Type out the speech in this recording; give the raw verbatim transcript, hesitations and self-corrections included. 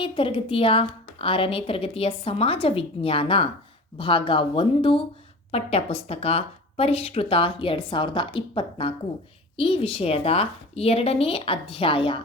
ತರಗತಿಯ ಆರನೇ ತರಗತಿಯ ಸಮಾಜ ವಿಜ್ಞಾನ ಭಾಗ ಒಂದು, ಪಠ್ಯಪುಸ್ತಕ ಪರಿಷ್ಕೃತ ಎರಡು ಸಾವಿರದ ಇಪ್ಪತ್ತ್ನಾಲ್ಕು, ಈ ವಿಷಯದ ಎರಡನೇ ಅಧ್ಯಾಯ.